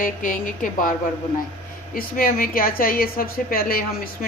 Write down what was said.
कहेंगे कि बार बार बनाएं। इसमें हमें क्या चाहिए, सबसे पहले हम इसमें।